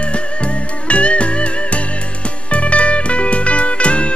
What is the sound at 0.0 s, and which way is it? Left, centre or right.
Music, left.